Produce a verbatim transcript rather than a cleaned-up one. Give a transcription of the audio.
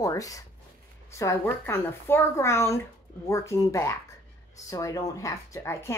Horse. So I work on the foreground working back. So I don't have to, I can't.